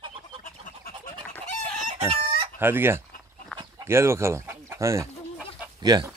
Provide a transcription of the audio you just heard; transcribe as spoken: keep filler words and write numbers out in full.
Heh, hadi gel. Gel bakalım. Hani. Gel.